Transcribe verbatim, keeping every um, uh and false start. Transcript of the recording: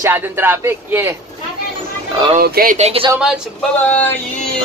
Masyadong traffic, yeah. Okay, thank you so much. Bye-bye.